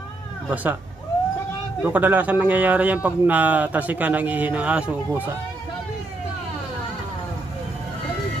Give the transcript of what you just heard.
Basa. Pero kadalasan nangyayari yan pag natalsikan ng ihi ng aso o pusa.